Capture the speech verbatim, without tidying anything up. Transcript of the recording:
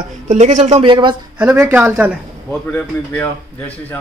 तो लेके चलता हूँ भैया के पास। हेलो भैया, क्या हाल चाल है? बहुत बढ़िया पुनीत भैया, जय श्री श्याम।